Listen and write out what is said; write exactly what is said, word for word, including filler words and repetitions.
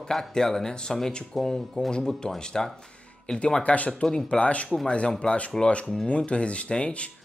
A tela, né? Somente com, com os botões, tá? Ele tem uma caixa toda em plástico, mas é um plástico, lógico, muito resistente.